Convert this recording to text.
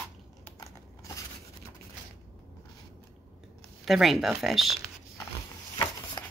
The rainbow fish.